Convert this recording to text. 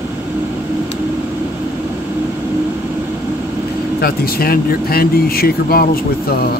Got these handy shaker bottles with